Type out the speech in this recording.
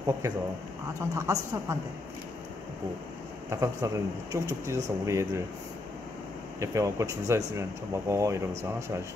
퍽퍽해서. 아, 전 닭가슴살 판데. 뭐 닭가슴살은 쭉쭉 찢어서 우리 애들 옆에 와갖고 줄 서 있으면 저 먹어 이러면서 하나씩 하나씩.